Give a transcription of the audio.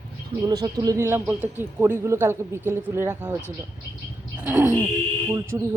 ফুলগুলো সব তুলে নিলাম বলতে কি, কড়িগুলো কালকে বিকেলে তুলে রাখা হয়েছিল। ফুল চুরি।